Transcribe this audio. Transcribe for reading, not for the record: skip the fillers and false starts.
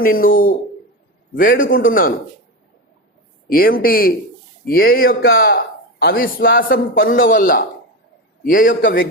నిన్ను వేడుకుంటున్నాను. ఏమిటి? ఏ యొక్క అవిశ్వాసం పనుల వల్ల, ఏ యొక్క